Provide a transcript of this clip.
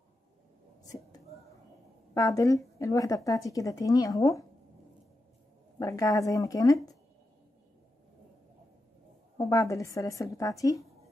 6. بعدل الوحدة بتاعتي كده تاني اهو، برجعها زي ما كانت، وبعدل السلاسل بتاعتي.